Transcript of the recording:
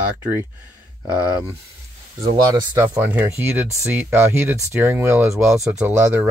Factory. There's a lot of stuff on here. Heated seat, heated steering wheel as well. So it's a leather.